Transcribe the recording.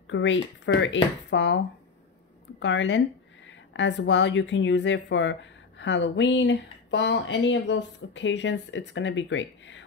Great for a fall garland as well. You can use it for Halloween, fall, any of those occasions. It's going to be great.